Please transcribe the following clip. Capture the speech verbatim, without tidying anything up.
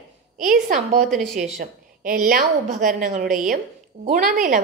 ഈ സംഭവത്തിനു ശേഷം എല്ലാ ഉപകരണങ്ങളുടെയും ഗുണനിലവാരം.